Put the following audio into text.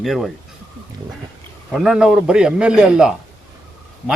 ನೇರವಾಗಿ. ಹೊನ್ನಣ್ಣವರು ಬರೀ MLA ಅಲ್ಲ.